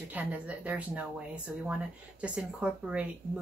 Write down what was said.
Your tendons, there's no way. So we want to just incorporate.